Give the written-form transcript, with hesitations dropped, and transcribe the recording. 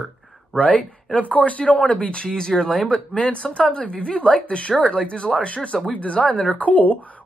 Right? And of course, you don't want to be cheesy or lame, but man, sometimes if you like the shirt, like there's a lot of shirts that we've designed that are cool.